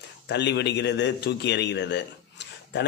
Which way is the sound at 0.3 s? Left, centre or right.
Left.